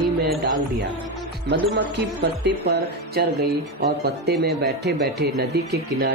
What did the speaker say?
में डाल दिया। मधुमक्खी पत्ते पर चढ़ गई और पत्ते में बैठे बैठे नदी के किनारे।